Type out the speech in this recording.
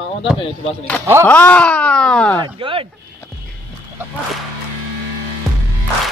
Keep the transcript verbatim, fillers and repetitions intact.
आंदा मैं सुबह से। हाँ। गुड।